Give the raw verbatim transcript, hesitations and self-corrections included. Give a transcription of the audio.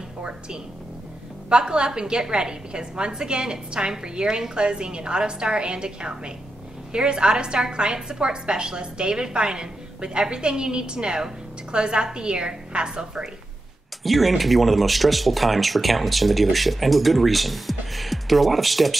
fourteen. Buckle up and get ready because once again it's time for year-end closing in AutoStar and AccountMate. Here is AutoStar Client Support Specialist David Finan with everything you need to know to close out the year hassle-free. Year-end can be one of the most stressful times for accountants in the dealership, and with good reason. There are a lot of steps